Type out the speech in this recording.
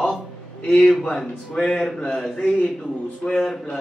A1 square plus A2 square plus.